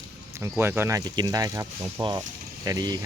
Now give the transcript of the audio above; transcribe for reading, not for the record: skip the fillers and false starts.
ต้นกล้วยก็น่าจะกินได้ครับหลวงพ่อใจดี